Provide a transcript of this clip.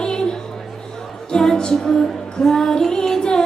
Catch a cloudy day.